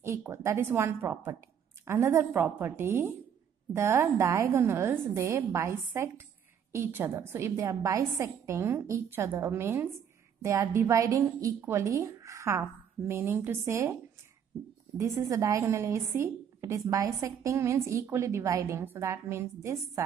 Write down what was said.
Equal. That is one property. Another property, the diagonals, they bisect each other. So if they are bisecting each other means they are dividing equally half, meaning to say this is a diagonal AC. If it is bisecting means equally dividing. So that means this